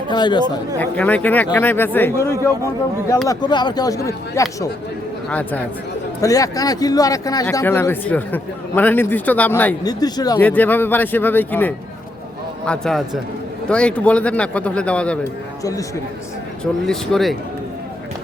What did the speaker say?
কানাই বেচায়। এক কানায় কেনে এক কানায় বেচে। এই গরুই কেউ মনে করো 1.5 লাখ করবে, আবার কেউ আসবে 100। আচ্ছা আচ্ছা। তাহলে এক কানা কিনলো আর এক কানা এক কানা বেচলো, মানে নির্দিষ্ট দাম নাই, নির্দিষ্ট দাম। যে যেভাবে পারে সেভাবেই কিনে। আচ্ছা আচ্ছা, তো একটু বলে দেন না কত হলে দেওয়া যাবে? 40 করে। 40 করে।